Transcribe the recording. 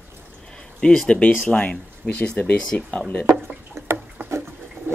This is the baseline, which is the basic outlet.